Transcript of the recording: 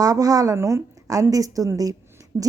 లాభాలను అందిస్తుంది.